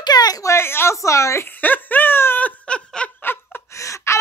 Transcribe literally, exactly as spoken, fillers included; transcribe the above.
Okay, wait, I'm sorry. I